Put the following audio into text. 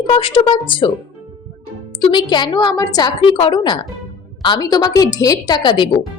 কষ্ট পাচ্ছ? তুমি কেন আমার চাকরি করো না? আমি তোমাকে ঢের টাকা দেব।